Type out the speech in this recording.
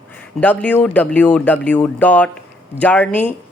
www.journey।